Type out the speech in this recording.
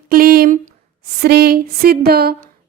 क्लीं श्री सिद्ध.